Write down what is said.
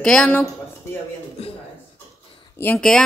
Que ya no pastilla bien dura es. Y aunque ya.